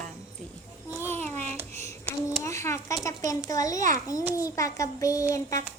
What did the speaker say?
3 4 นี่มา อันนี้นะคะก็จะเป็นตัวเลือกนี่มีปลากระเบนปลา